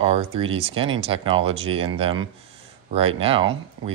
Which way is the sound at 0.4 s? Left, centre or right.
Centre.